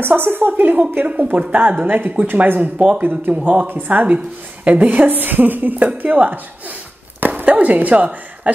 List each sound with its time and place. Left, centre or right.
0.0 s a woman's voice: right
1.0 s a woman's voice: right
2.6 s a woman's voice: right
3.0 s a woman's voice: right
3.6 s a woman's voice: right
4.6 s a woman's voice: right